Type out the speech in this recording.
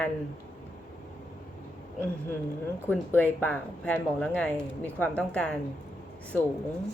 ร คุณเปลือยเปล่า แพนบอกแล้วไง มีความต้องการ สูง